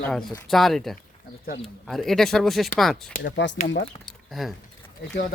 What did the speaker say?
আচ্ছা, 4 এটা। এটা 4 নম্বর। আর এটা সর্বশেষ 5। এটা 5 নাম্বার। হ্যাঁ। এটা।